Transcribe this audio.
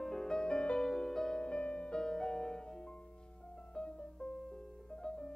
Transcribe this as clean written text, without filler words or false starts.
(no speech)